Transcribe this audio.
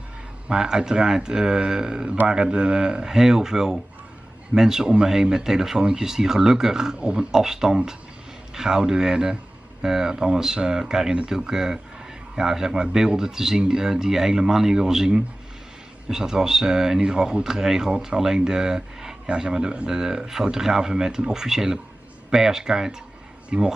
Maar uiteraard waren er heel veel mensen om me heen met telefoontjes die gelukkig op een afstand gehouden werden. Want anders krijg je natuurlijk ja, zeg maar beelden te zien die je helemaal niet wil zien. Dus dat was in ieder geval goed geregeld. Alleen ja, zeg maar de fotografen met een officiële perskaart, die mochten.